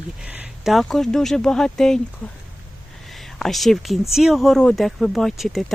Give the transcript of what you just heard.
Також дуже багатенько. А ще в кінці огорода, як ви бачите,